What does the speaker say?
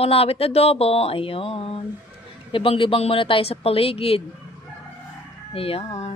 With adobo. Ayun. Libang-libang muna tayo sa paligid. Ayan.